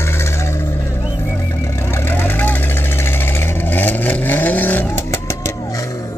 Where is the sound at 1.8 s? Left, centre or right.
Left.